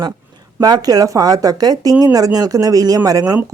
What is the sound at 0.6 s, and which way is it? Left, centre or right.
Speech, right.